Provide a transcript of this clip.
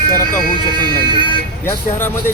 शहराचा होऊ शकला नाही. या शहरामध्ये.